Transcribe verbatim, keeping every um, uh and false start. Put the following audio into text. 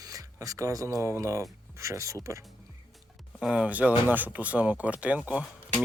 Сказано, вона вже супер. Е, Взяли нашу ту саму картинку.